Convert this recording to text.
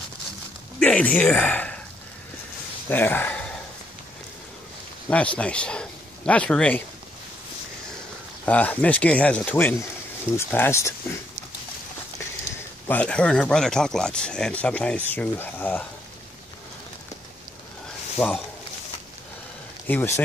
Right here. There. That's nice. That's for Ray. Miss Gay has a twin who's passed. But her and her brother talk lots, and sometimes through, well, he was saying.